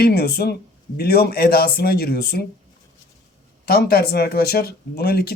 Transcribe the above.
Bilmiyorsun. Biliyorum edasına giriyorsun. Tam tersine arkadaşlar, buna likit.